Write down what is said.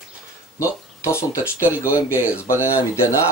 No, to są te cztery gołębie z badaniami DNA.